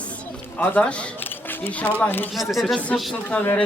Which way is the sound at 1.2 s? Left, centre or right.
Left.